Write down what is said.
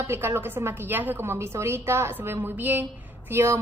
Aplicar lo que es el maquillaje, como han visto ahorita, se ve muy bien, se lleva.